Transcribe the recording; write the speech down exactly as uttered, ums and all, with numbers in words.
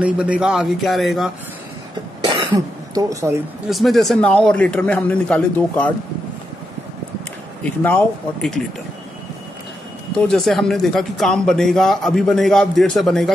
नहीं बनेगा, आगे क्या रहेगा। तो सॉरी, इसमें जैसे नाउ और लेटर में हमने निकाले दो कार्ड, एक नाउ और एक लेटर। तो जैसे हमने देखा कि काम बनेगा, अभी बनेगा, देर से बनेगा।